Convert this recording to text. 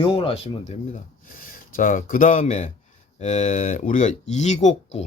응용을 하시면 됩니다. 자, 그 다음에 우리가 이곡구,